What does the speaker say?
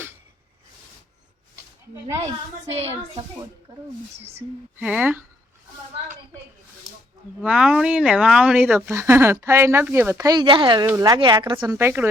Like, share, support કરો, બીજું શું? હે, વાવણી ને વાવણી તો થઈ નથી ગઈ, પણ થઈ જાય હવે એવું લાગે. આકર્ષણ પકડ્યું.